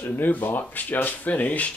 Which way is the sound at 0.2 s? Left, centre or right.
Left.